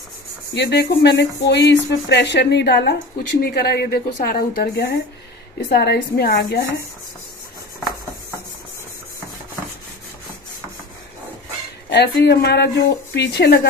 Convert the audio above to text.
ये देखो मैंने कोई इस पे प्रेशर नहीं डाला, कुछ नहीं करा, ये देखो सारा उतर गया है, ये सारा इसमें आ गया है। ऐसे ही हमारा जो पीछे लगा